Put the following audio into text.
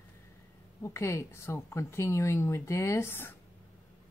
Okay, so continuing with this.